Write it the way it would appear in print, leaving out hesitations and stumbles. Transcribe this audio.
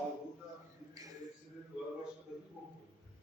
Burada bir elbiseleri var, başka da bir bok yok.